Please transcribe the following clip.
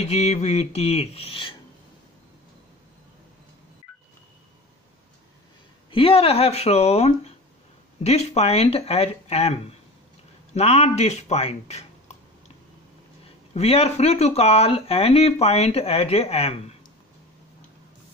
IGBTs. Here I have shown this point as M, not this point. We are free to call any point as a M.